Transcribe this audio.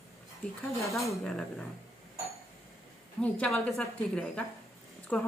तीखा ज़्यादा हो गया लग रहा है, नहीं चावल के साथ ठीक रहेगा। इसको हम।